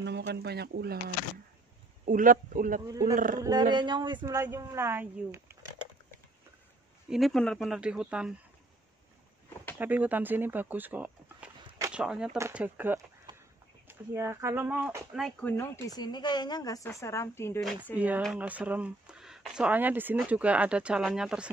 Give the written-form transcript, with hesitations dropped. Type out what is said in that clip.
Menemukan banyak ular. Ulat, ulat, ular, ular. Ya nyong wis melayu-melayu. Ini benar-benar di hutan. Tapi hutan sini bagus kok. Soalnya terjaga. Ya, kalau mau naik gunung di sini kayaknya nggak seseram di Indonesia. Iya, nggak serem. Soalnya di sini juga ada jalannya tersendiri.